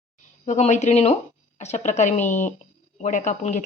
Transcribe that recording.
बघा मैत्रिणीनो, अशा प्रकारे मी वड्या कापून घेतल्या.